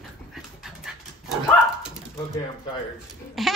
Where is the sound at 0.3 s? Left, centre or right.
Centre.